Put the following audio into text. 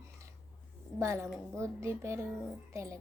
బలము బుద్ధి పెరుగు.